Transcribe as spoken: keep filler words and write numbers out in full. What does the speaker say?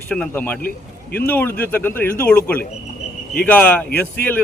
ಅಂತ ಮಾಡಲಿ. ಇನ್ನೂ ಉಳಿದಿರ್ತಕ್ಕಂಥ ಇಳಿದು ಉಳ್ಕೊಳ್ಳಿ. ಈಗ ಎಸ್ ಸಿಯಲ್ಲಿ.